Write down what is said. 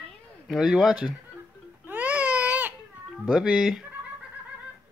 What are you watching? Bubby.